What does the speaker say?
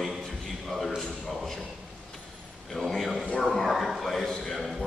To keep others from publishing. It'll mean a poorer marketplace and